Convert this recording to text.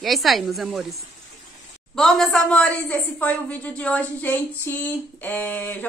E é isso aí, meus amores. Bom, meus amores, esse foi o vídeo de hoje, gente. Já